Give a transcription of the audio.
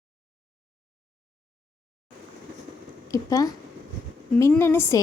இப்போ மின்னணு.